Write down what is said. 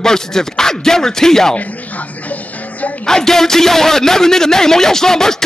Birth certificate. I guarantee y'all. I guarantee y'all another nigga name on your son birth.